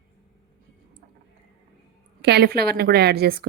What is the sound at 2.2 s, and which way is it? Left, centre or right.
A woman's voice, right.